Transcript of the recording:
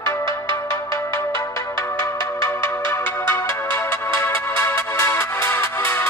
(no speech)